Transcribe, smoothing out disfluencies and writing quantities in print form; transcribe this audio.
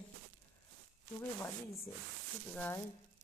Tunge mahni inseh thut ngai.